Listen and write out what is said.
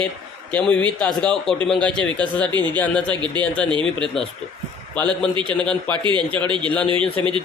त्यामुळे विविध तासगाव कवठेमहांकाळच्या विकासासाठी निधी आणण्याचा गिड्डे यांचा नेहमी प्रयत्न असतो. पालकमंत्री चंद्रकांत पाटील यांच्याकडे जिल्हा नियोजन समितीत.